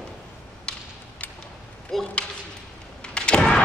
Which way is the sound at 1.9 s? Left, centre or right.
Centre.